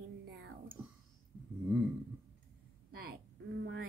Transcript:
Now. Like my.